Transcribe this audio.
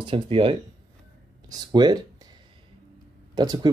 10 to the 8 squared. That's equivalent.